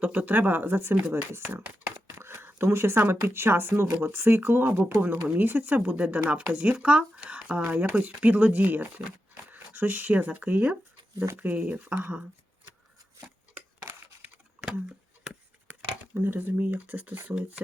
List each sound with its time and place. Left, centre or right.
0.0 s speech: right
2.0 s a sound: right
3.2 s speech: right
16.1 s speech: right